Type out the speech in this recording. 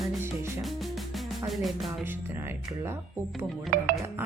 അതിനുശേഷം അതിലേക്ക് ആവശ്യത്തിനായിട്ടുള്ള ഉപ്പും കൂടി നമ്മൾ.